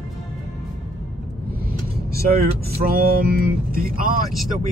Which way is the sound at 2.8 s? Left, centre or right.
Right.